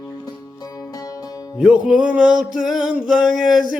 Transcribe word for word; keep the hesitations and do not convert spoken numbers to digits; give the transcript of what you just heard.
Yokluğun altından ezil.